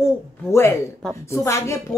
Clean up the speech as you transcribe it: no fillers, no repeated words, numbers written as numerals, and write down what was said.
Ou bwè l. Si w pa gen.